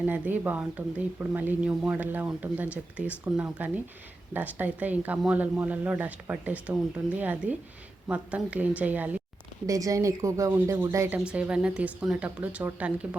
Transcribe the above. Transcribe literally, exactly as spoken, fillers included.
అది బాగుంటుంది. ఇప్పుడు మళ్ళీ న్యూ మోడల్లా ఉంటుందని చెప్పి తీసుకున్నాం, కానీ డస్ట్ అయితే ఇంకా మూలల మూలల్లో డస్ట్ పట్టేస్తూ ఉంటుంది. అది మొత్తం క్లీన్ చేయాలి. డిజైన్ ఎక్కువగా ఉండే వుడ్ ఐటమ్స్ ఏవైనా తీసుకునేటప్పుడు చూడటానికి.